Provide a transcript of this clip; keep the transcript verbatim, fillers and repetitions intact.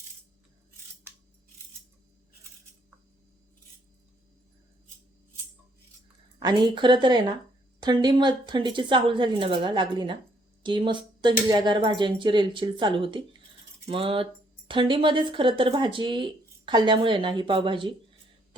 आणि खरं तर आहे ना, थंडी म थंडीची चाहूल झाली ना बघा, लागली ना की मस्त हिरव्यागार भाज्यांची रेलचेल चालू होती. मग थंडीमध्येच खरं तर भाजी खाल्ल्यामुळे ना ही पावभाजी.